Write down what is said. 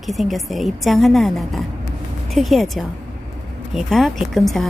이렇게 생겼어요. 잎장 하나하나가 특이하죠. 얘가 백금사.